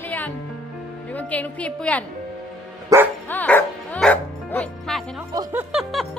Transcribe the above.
เรียนเดี๋ยวกางเกงลูกพี่เปื้อน เออเออโอ้ยขาดใช่เนาะโอ้